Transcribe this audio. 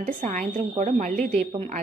అంటే సాయంత్రం కూడా మళ్ళీ దీపం.